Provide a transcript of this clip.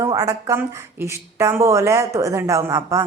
അടക്കം ഇഷ്ടം പോലെ ഇതുണ്ടാവും. അപ്പം.